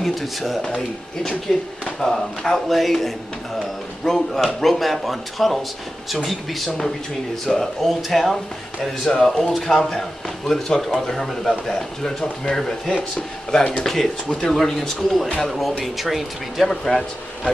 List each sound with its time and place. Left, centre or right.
0.0 s speech: centre
15.8 s speech: centre
16.6 s speech: centre